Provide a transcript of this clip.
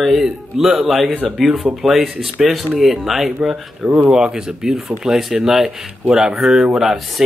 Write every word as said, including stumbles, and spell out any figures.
It looked like it's a beautiful place, especially at night, bro. The Riverwalk is a beautiful place at night. What I've heard, what I've seen.